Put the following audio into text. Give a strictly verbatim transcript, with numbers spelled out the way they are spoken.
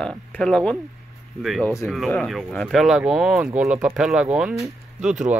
펠라곤? 네, 라고 씁니다. 펠라곤이라고 아, 펠라곤, 골로파 펠라곤도 들어와.